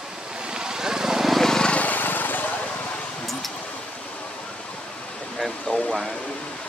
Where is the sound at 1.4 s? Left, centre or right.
Centre.